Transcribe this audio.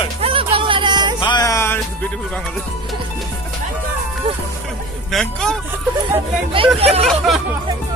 Hello Bangladesh. Hi hi, beautiful Bangladesh. Bangkok. Bangkok.